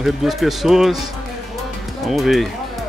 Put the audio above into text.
Morreram duas pessoas. Vamos ver.